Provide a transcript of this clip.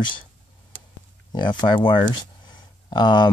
Yeah, 5 wires.